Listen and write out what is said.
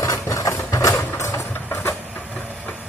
(no speech)